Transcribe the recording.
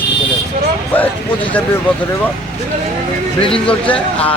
বয়স 25-26 বছর এবার ব্লিডিং চলছে। আর।